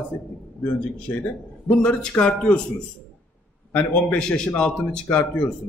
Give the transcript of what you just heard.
Bahsettik bir önceki şeyde. Bunları çıkartıyorsunuz. Hani 15 yaşın altını çıkartıyorsunuz.